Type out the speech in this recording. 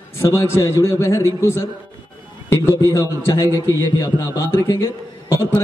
समक्ष जुड़े हुए हैं रिंकू सर, इनको भी हम चाहेंगे कि ये भी अपना बात रखेंगे। और।